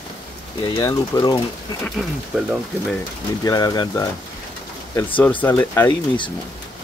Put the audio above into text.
Y allá en Luperón, perdón que me limpie la garganta, el sol sale ahí mismo.